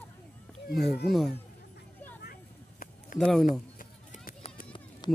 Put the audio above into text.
Kuno. Dala wino.